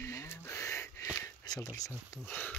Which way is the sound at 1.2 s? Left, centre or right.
Left.